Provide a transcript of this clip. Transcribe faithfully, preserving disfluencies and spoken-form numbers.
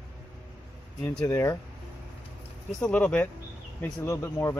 into there. Just a little bit, makes it a little bit more of